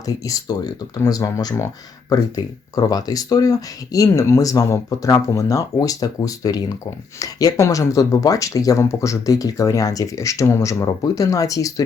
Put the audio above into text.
Історію. Тобто ми з вами можемо перейти керувати історію, і ми з вами потрапимо на ось таку сторінку. Як ми можемо тут побачити, я вам покажу декілька варіантів, що ми можемо робити на цій сторінці.